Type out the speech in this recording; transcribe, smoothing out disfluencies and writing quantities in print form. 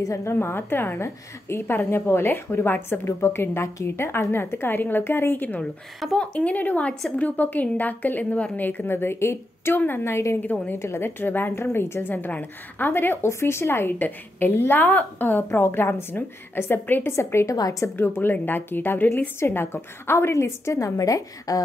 Centre മാത്രമാണ് ഈ പറഞ്ഞ പോലെ ഒരു വാട്സപ്പ് ഗ്രൂപ്പൊക്കെ ഉണ്ടാക്കിയിട്ട് അതിനകത്ത് കാര്യങ്ങളൊക്കെ അറിയിക്കുന്നുള്ളൂ. അപ്പോൾ ഇങ്ങനെ ഒരു വാട്സപ്പ് ഗ്രൂപ്പൊക്കെ ഉണ്ടാക്കൽ എന്ന് പറഞ്ഞേക്കുന്നത് ഏറ്റവും നന്നായിട്ട് എനിക്ക് തോന്നിയിട്ടുള്ളത് ട്രിവാൻഡ്രം റീജിയണൽ സെന്ററാണ്. അവർ ഒഫീഷ്യലായിട്ട് എല്ലാ പ്രോഗ്രാംസിനും സെപ്പറേറ്റ് സെപ്പറേറ്റ് വാട്സപ്പ് ഗ്രൂപ്പുകൾ ഉണ്ടാക്കിയിട്ട് അവരൊരു ലിസ്റ്റ് ഉണ്ടാക്കും. ആ ഒരു ലിസ്റ്റ് നമ്മുടെ